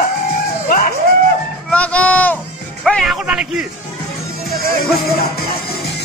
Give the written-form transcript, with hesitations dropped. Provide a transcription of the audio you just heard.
Lago. Oi, aku balik ki.